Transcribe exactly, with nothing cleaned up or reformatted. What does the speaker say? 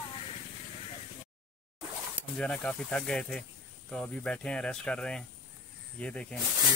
हम जो है ना काफ़ी थक गए थे, तो अभी बैठे हैं, रेस्ट कर रहे हैं। ये देखें।